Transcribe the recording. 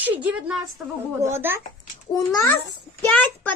2019 года. У нас 5.